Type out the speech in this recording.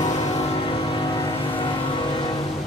(no speech)